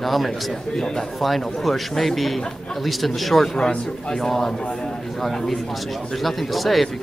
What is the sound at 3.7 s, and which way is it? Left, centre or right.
Speech, left.